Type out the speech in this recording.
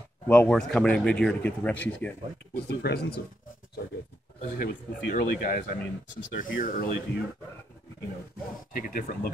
well worth coming in mid-year to get the reps he's getting. With the presence of, sorry, go ahead. As you say, with the early guys, I mean, since they're here early, do you take a different look